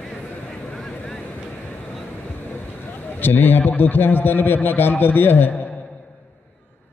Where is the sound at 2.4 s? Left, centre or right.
Left.